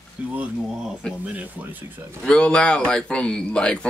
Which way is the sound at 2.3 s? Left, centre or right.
Centre.